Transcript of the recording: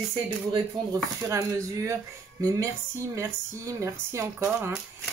J'essaie de vous répondre au fur et à mesure. Mais merci, merci, merci encore. Hein.